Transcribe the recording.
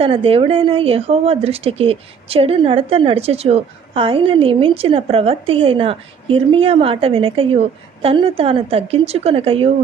తన దేవుడైన యెహోవా దృష్టికి చెడు నడత నడుచుచు ఆయన నియమించిన ప్రవక్తయైన యిర్మీయా మాట వినకయు తన్ను తాను తగ్గించుకొనకయు.